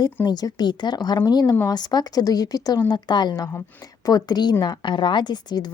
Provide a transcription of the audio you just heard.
Юпітер в гармонійному аспекті до Юпітеру натального, потрійна радість від.